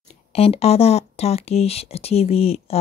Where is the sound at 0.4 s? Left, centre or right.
Left.